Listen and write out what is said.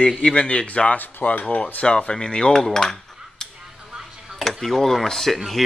Even the exhaust plug hole itself, I mean the old one, if the old one was sitting here,